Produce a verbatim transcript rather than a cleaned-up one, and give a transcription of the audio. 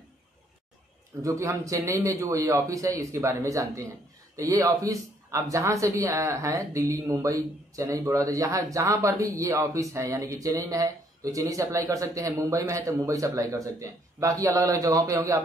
जो कि हम चेन्नई में जो ये ऑफिस है इसके बारे में जानते हैं। तो ये ऑफिस आप जहां से भी हैं, दिल्ली, मुंबई, चेन्नई, बड़ौदा, जहां जहां पर भी ये ऑफिस है, यानी कि चेन्नई में है तो चेन्नई से अप्लाई कर सकते हैं, मुंबई में है तो मुंबई से अप्लाई कर सकते हैं। बाकी अलग अलग जगहों पे होंगे। आप।